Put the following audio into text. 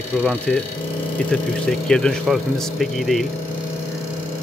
Rolanti bir tık yüksek. Geri dönüş valfimiz pek iyi değil.